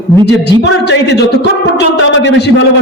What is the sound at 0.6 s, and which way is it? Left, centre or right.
Speech, left.